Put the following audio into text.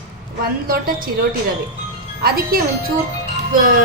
ಒಂದು ಲೋಟ ಚಿರೋಟಿ ರವೆ, ಅದಕ್ಕೆ ಒಂಚೂರು.